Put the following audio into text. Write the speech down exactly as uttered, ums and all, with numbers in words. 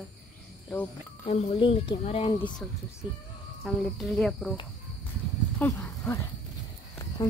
Rope. I'm holding the camera and this also. See, I'm literally a pro. Oh my god. I'm